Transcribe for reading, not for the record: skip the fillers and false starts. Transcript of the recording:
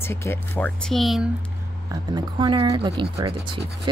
Ticket 14, up in the corner, looking for the 250.